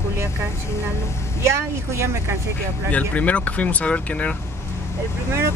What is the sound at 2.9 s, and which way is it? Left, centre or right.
Speech, left.